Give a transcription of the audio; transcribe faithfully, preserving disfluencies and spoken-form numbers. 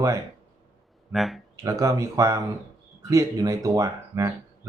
ด้วย นะแล้วก็มีความเครียดอยู่ในตัวนะ